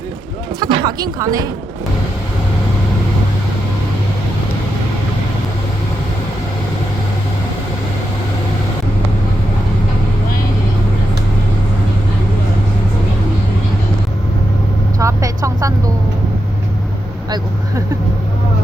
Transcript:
차가 가긴 가네. 저 앞에 청산도. 아이고.